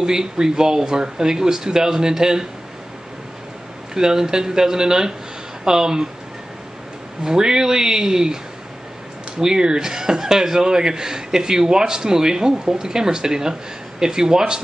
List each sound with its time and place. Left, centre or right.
0.0 s a man's voice: right
3.9 s a man's voice: centre
7.2 s a man's voice: right
9.4 s a man's voice: right